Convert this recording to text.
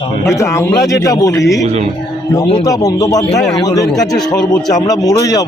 কিন্তু আমরা যেটা বলি, মমতা বন্দ্যোপাধ্যায় আমাদের কাছে সর্বোচ্চ, আমরা মরে যাব।